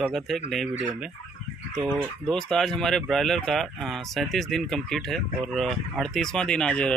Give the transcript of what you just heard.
स्वागत है एक नई वीडियो में। तो दोस्त आज हमारे ब्रॉयलर का 37 दिन कंप्लीट है और 38वां दिन आज।